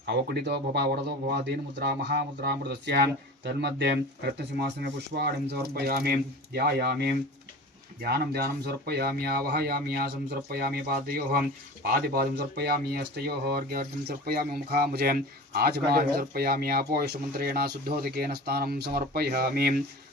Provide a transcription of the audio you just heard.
ಅವಕುಟಿತೋ ಭವ ವರದೋ ಭವ ದೀನಮುದ್ರಾ ಮಹಾಮುದ್ರಾಮೃತಸ್ಯ ತನ್ಮಧ್ಯೆ ರತ್ನಸಿಂಹಾಸನ ಪುಷ್ಪಾಣಿಂ ಸಮರ್ಪಯಾಮಿ. ಧ್ಯಾಯಾಮಿ. ಧ್ಯಾನಂ ಧ್ಯಾನಂ ಸಮರ್ಪಯಾಮಿ. ಆವಹಯಾಮಿ. ಆಸಂ ಸಮರ್ಪಯಾಮಿ. ಪಾದಯೋಃ ಪಾದಿಪಾದಂ ಸಮರ್ಪಯಾಮಿ. ಹಸ್ತಯೋಃ ಅರ್ಘ್ಯರ್ಘ್ಯಂ ಸಮರ್ಪಯಾಮಿ. ಮುಖಾಂಬುಜೆ ಆಚಮನಾಂ ಸಮರ್ಪಯಾಮಿ. ಆಪೋಯಿಷ್ಟಮಂತ್ರೇಣ ಶುದ್ಧೋದಕೇನ ಸ್ನಾನಂ ಸಮರ್ಪಯಾಮಿ.